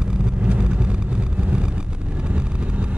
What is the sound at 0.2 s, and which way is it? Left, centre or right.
Vehicle, right.